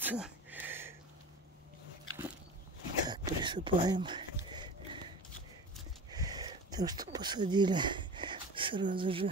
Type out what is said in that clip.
Так, присыпаем. То, что посадили сразу же.